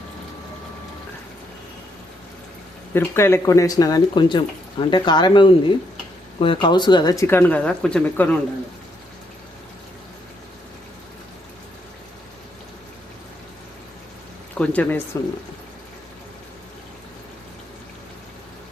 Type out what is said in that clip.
మిరపకాయలు ఎక్కువ వేసినా కానీ కొంచెం అంటే కారమే ఉంది, కొంచెం కౌసు కదా, చికెన్ కదా, కొంచెం ఎక్కువనే ఉండాలి. కొంచెం వేస్తున్నా.